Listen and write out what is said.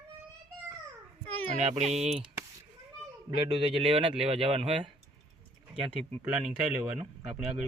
અને આપણી બ્લેડો જે લેવાના જ લેવા જવાનું હોય, ક્યાંથી પ્લાનિંગ થાય લેવાનું આપણે આગળ.